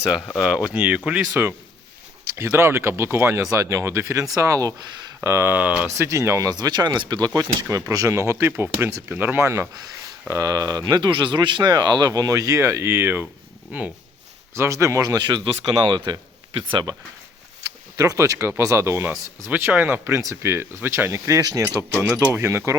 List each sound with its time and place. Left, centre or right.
0.3 s speech: centre; by 5.5 s right
5.5 s speech: centre
6.0 s speech: right
6.5 s speech: right
8.1 s speech: right
11.7 s speech: right
14.5 s speech: right
15.7 s speech: right
17.9 s speech: right
19.5 s speech: right
20.1 s speech: right
22.2 s speech: right